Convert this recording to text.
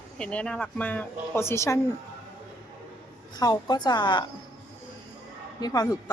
เทรนเนอร์น่ารักมาก position เขาก็จะ มีความถูก